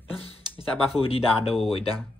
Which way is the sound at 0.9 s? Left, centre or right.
Left.